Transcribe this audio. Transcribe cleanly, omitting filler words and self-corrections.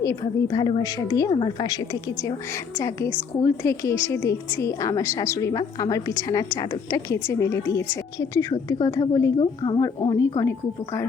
এভাবেই ভালোবাসা দিয়ে আমার পাশে থেকে যেও। যাকে স্কুল থেকে এসে দেখছি আমার শাশুড়ি মা আমার বিছানার চাদরটা কেচে মেলে দিয়েছে। ক্ষেত্রে সত্যি কথা বলি গো, আমার অনেক অনেক উপকার।